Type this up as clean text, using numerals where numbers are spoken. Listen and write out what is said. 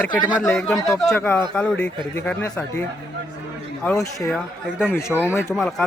मार्केटमधले एकदम टॉपच्या कालवडी खरेदी करण्यासाठी अवश्य या. एकदम हिशोबामध्ये तुम्हाला.